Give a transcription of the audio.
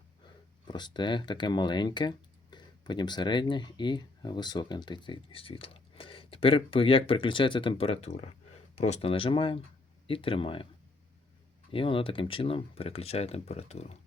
Просте, таке маленьке, потім середнє і висока інтенсивність світла. Тепер як переключається температура? Просто нажимаємо і тримаємо. І воно таким чином переключає температуру.